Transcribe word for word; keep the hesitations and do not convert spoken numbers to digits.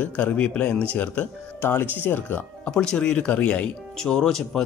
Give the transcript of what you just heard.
കറിവേപ്പില എന്ന് ചേർത്ത് താളിച്ച് ചേർക്കുക. അപ്പോൾ ചെറിയൊരു കറിയായി. ചോറോ ചപ്പാത്തി.